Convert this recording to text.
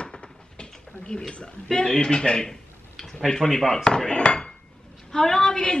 I'll give you some. Eat the ubi cake. Pay 20 bucks to go eat it. How long have you guys